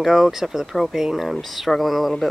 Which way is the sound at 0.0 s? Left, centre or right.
Centre.